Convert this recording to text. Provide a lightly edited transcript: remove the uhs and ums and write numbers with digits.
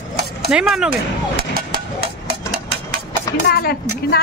नहीं मानोगे?